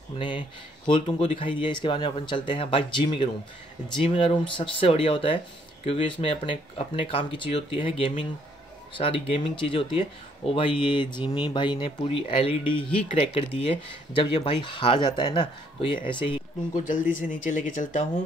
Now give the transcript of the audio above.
अपने हॉल तुमको दिखाई दिया। इसके बाद में अपन चलते हैं भाई जिमी के रूम। जिमी का रूम सबसे बढ़िया होता है क्योंकि इसमें अपने अपने काम की चीज़ होती है, गेमिंग, सारी गेमिंग चीज़ें होती है। ओ भाई ये जिमी भाई ने पूरी LED ही क्रैक कर दी है। जब ये भाई हार जाता है ना तो ये ऐसे ही तुमको जल्दी से नीचे लेके चलता हूँ।